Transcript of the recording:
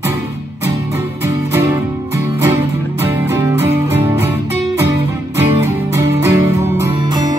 (no speech)